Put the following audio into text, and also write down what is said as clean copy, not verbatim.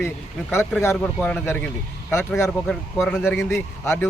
మేము కలెక్టర్ గారు కూడా కోరడం జరిగింది. కలెక్టర్ గారు కోరడం జరిగింది. ఆర్డీఓ.